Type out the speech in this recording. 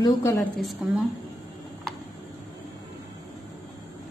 Blue colour తీసుకుందాం.